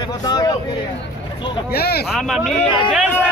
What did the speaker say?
Yes! Mamma mia, yes!